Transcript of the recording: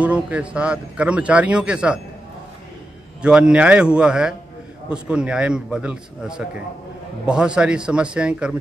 के साथ, कर्मचारियों के साथ जो अन्याय हुआ है उसको न्याय में बदल सकें। बहुत सारी समस्याएं।